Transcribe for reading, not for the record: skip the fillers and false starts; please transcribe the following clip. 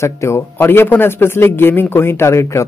सकते हो। और ये phone specially gaming को ही टारगेट करता।